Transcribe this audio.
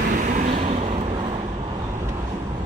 (no speech)